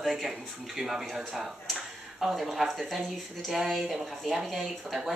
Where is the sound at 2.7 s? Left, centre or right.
Centre.